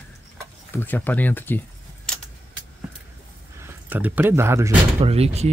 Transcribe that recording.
Pelo que aparenta aqui. Tá depredado já, dá pra ver que.